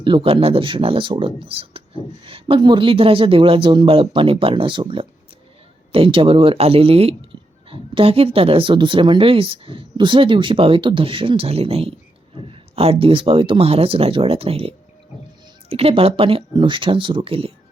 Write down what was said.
लोकांना दर्शनाला सोडत नसत. मग मुरलीधराच्या देवळात जाऊन बाळप्पाने पारणं सोडलं. त्यांच्याबरोबर आलेले जहागीरदारास व दुसऱ्या मंडळीस दुसऱ्या दिवशी पावे तो दर्शन झाले नाही. 8 दिवस पावे तो महाराज राजवाड्यात राहिले. इकडे बाळप्पाने अनुष्ठान सुरू केले.